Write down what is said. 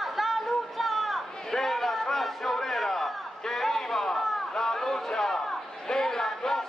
La lucha de la clase obrera! ¡Que viva la lucha de la clase